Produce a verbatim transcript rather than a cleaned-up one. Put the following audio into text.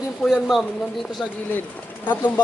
Din po yan, ma'am, nandito sa gilid. Tatlong.